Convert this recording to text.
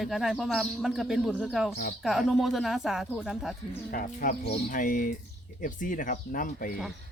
ก็ได้เพราะว่ามันก็เป็นบุญคือเก่า ครับ ก็อนุโมทนาสาธุน้ำถาถึง ครับ ครับผมให้ FC นะครับนำไป